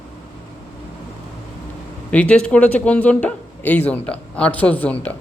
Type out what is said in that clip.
Retest করেছে কোন জোনটা? এই জোনটা, 800 জোনটা।